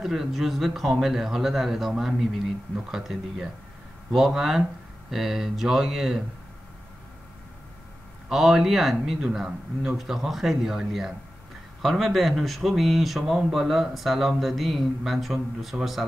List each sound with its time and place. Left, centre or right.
0.0 s speech: centre
8.3 s speech: centre